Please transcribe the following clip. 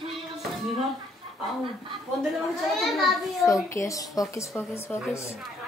Focus, focus, focus, focus.